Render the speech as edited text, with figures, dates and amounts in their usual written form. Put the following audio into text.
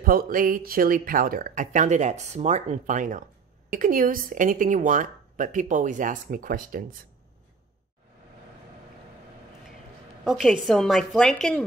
Chipotle chili powder. I found it at Smart and Final. You can use anything you want, but people always ask me questions. Okay, so my flanken